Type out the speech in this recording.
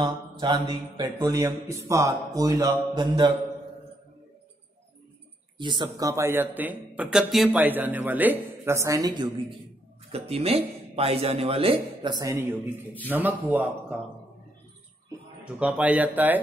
चांदी, पेट्रोलियम, इस्पात, कोयला, गंधक, ये सब कहां पाए जाते हैं? प्रकृति में पाए जाने वाले रासायनिक यौगिक है। प्रकृति में पाए जाने वाले रासायनिक यौगिक है। नमक हुआ आपका, जो कहां पाया जाता है?